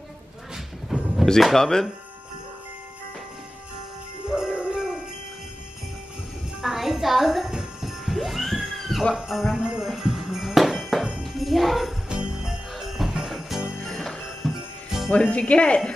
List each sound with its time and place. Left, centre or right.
0.8 s a sound: centre
1.4 s speech: centre
4.3 s jingle bell: centre
6.6 s music: centre
9.3 s jingle bell: centre
9.6 s jingle bell: right
9.8 s music: centre
11.2 s speech: centre
12.1 s jingle bell: right
12.4 s jingle bell: centre
13.8 s jingle bell: centre
15.0 s speech: left